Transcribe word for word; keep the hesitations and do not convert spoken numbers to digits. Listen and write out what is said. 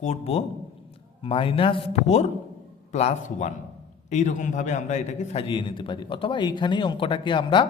করব minus four plus one. এইরকমভাবে আমরা এটাকে সাজিয়ে নিতে পারি, অথবা এইখানেই অঙ্কটাকে আমরা।